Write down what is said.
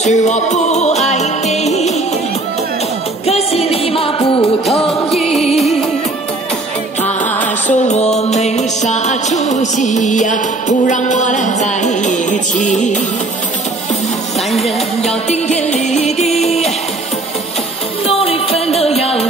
是我不爱你，可惜你妈不同意。她说我没啥出息呀，不让我俩在一起。男人要顶天立地，努力奋斗要。